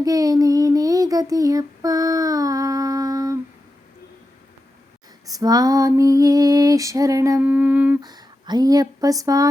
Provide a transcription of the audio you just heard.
ನೀನೇ ಗತಿಯಪ್ಪ. ಸ್ವಾಮಿಯೇ ಶರಣಂ ಅಯ್ಯಪ್ಪ ಸ್ವಾಮಿ.